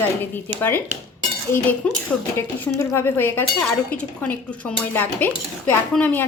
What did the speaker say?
চাইলে দিতে পারেন। এই দেখুন সবজিটা কি সুন্দরভাবে হয়ে গেছে। আরও কিছুক্ষণ একটু সময় লাগবে। তো এখন আমি আর